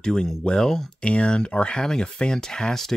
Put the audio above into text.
Doing well and are having a fantastic